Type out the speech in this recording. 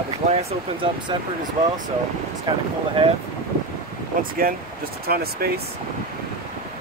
The glass opens up separate as well, so it's kind of cool to have. Once again, just a ton of space.